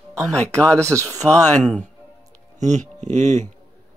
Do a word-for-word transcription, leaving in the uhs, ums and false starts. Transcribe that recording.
Oh my god, this is fun.